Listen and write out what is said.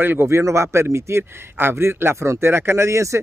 El gobierno va a permitir abrir la frontera canadiense.